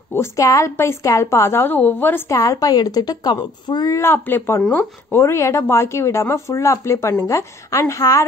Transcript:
Scalp by ஸ்கேல்பாக, அதாவது ஒவ்வொரு ஸ்கேல்பாக எடுத்துகிட்டு ஃபுல்லாக அப்ளை பண்ணணும். ஒரு இடம் பாக்கி விடாமல் ஃபுல்லாக அப்ளை பண்ணுங்கள். And hair